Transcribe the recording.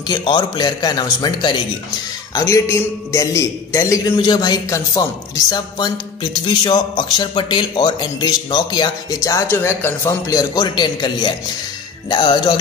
के और प्लेयर का अनाउंसमेंट करेगी। अगली टीम दिल्ली। दिल्ली की टीम में जो है भाई कंफर्म ऋषभ पंत, पृथ्वी शॉ, अक्षर पटेल और एनरिच नोकिया, ये चार जो है कंफर्म प्लेयर को रिटेन कर लिया है। जो।